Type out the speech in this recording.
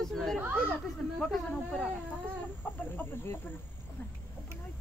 सुंदर है। वापस बना, वापस बना, ऊपर आ रहा है, वापस बना, अब बना, अब बना, अब बना, अब बना।